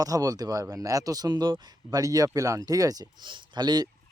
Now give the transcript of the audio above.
কথা বলতে পারবেন না, এত সুন্দর বাড়িয়া প্ল্যান, ঠিক আছে। খালি।